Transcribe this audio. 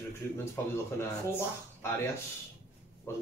Recruitment, probably looking at Fullback. Arias.